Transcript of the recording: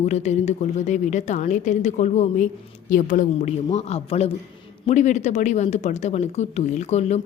தெரிந்து கொள்வதை விட தானே தெரிந்து கொள்வோமே. எவ்வளவு முடியுமோ அவ்வளவு. முடிவெடுத்தபடி வந்து படுத்தவனுக்கு துயில் கொள்ளும்.